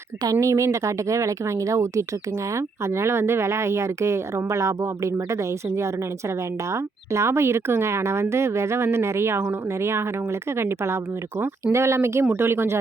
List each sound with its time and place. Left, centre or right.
0.3 s a woman's voice: right